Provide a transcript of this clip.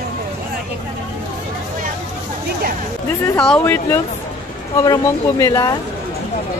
This is how it looks over Mungpoo Mela.